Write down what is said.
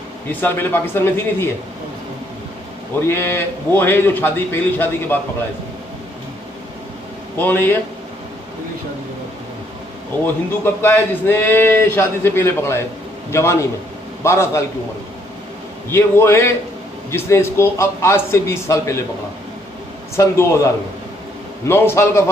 20 साल पहले पाकिस्तान में थी, नहीं थी ये? और ये वो है जो शादी, पहली शादी के बाद पकड़ा है इसने। कौन है ये? पहली शादी के बाद पकड़ा। और वो हिंदू कब का है जिसने शादी से पहले पकड़ा है, जवानी में, 12 साल की उम्र में। ये वो है जिसने इसको अब आज से 20 साल पहले पकड़ा, सन 2000 में, 9 साल का।